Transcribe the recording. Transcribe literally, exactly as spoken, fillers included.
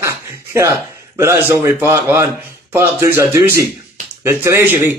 Yeah, but that's only part one. Part two's a doozy. The Treasury.